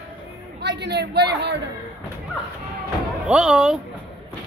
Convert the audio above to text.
I can hit way harder. Uh-oh.